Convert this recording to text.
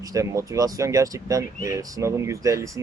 İşte motivasyon gerçekten sınavın %50'sini.